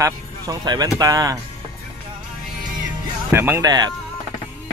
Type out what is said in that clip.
ครับ ช่องใส่แว่นตา แผงบังแดด